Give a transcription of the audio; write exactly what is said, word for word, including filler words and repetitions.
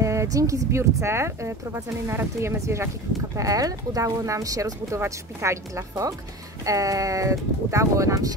Dzięki zbiórce prowadzonej na ratujemy zwierzaki kropka p l udało nam się rozbudować szpitalik dla fok. Udało nam się